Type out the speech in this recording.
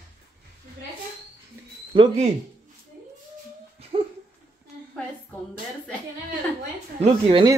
Lucky. Fue a esconderse. Tiene vergüenza. Lucky, vení.